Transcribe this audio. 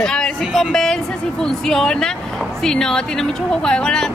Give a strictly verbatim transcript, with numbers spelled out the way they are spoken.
A ver si convence, si funciona. Si no, tiene mucho juego la